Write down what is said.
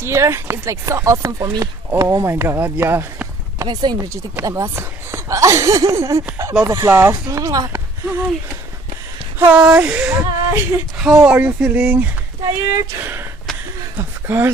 Here it's like so awesome for me. Oh my God, yeah. I'm so energetic, but I'm last. Lots of love. Hi. Hi. Hi. How are you feeling? Tired. Of course.